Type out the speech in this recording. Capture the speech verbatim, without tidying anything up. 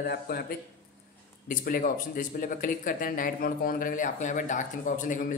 है आपको यहाँ पे डिस्प्ले का ऑप्शन। डिस्प्ले पर क्लिक करते हैं, नाइट मोड को ऑन करने के लिए आपको यहाँ पे डार्क थीम का ऑप्शन देखने को मिल।